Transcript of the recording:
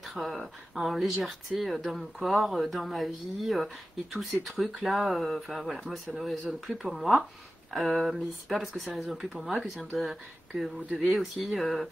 En légèreté dans mon corps, dans ma vie, et tous ces trucs-là, enfin voilà, moi ça ne résonne plus pour moi. Mais c'est pas parce que ça résonne plus pour moi que vous devez aussi.